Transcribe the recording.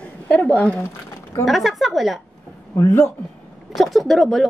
Pero buang oh. Nakasaksak wala. Wala. Suksok daro balo.